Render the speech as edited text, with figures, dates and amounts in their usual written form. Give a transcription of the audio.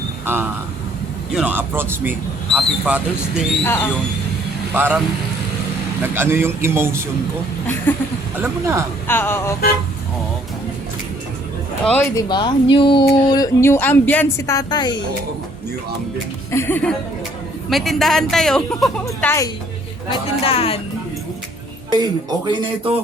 Approach me, "Happy Father's Day." Yun. Parang nag-ano yung emotion ko. Alam mo na. Ah, oo. Oo. Oy, di ba? New ambience si tatay. Oo, new ambience. May tindahan tayo. Tay. May tindahan. Okay, okay na ito.